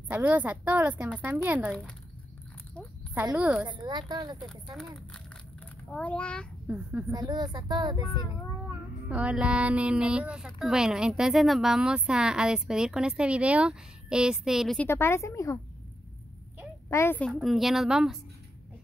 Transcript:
Saludos a todos los que me están viendo, diga. Saludos. Saludos a todos los que te están viendo. Hola. Saludos a todos, decime. Hola, nene. Saludos a todos. Bueno, entonces nos vamos a despedir con este video. Luisito, párese, mijo. ¿Qué? Párese, ya nos vamos.